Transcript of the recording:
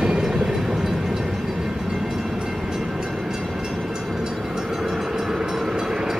(no speech)